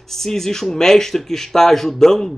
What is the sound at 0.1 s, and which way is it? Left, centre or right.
Speech, centre.